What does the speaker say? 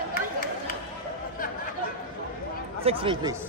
6-3 please.